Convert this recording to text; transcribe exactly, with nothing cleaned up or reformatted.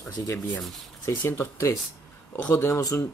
Así que bien. seiscientos tres. Ojo, tenemos un